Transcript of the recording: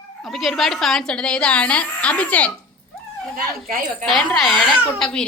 അബിക്ക് ഒരുപാട് ഫാൻസ് ഉണ്ട്. ദേ ഇതാണ് അഭിജൻ. കുട്ടപ്പി.